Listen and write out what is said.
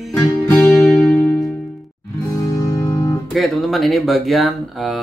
Oke teman-teman, ini bagian